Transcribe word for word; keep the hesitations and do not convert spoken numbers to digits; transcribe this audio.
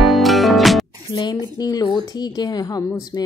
Flame इतनी लो थी कि हम उसमें।